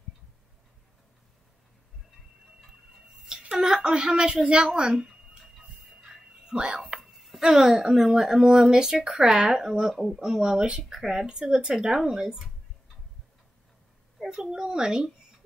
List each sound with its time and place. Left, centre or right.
3.4 s a woman's voice: centre
6.5 s whispering: centre
7.2 s speech: centre
14.2 s speech: centre